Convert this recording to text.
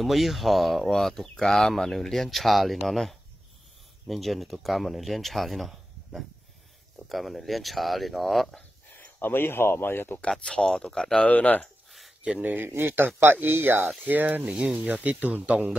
Muaj ib hom uas tus kav mas nws liab ntsha li no na. Nej ntsia nws tus kav mas nws liab ntsha li no. Tus kav mas nws liab ntsha li no. Muaj ib hom mas yog tus kav txhos tus kav dawb na. Ces nws yeej tawg paj ib yam thiab nws yeej yog tib tug ntoo.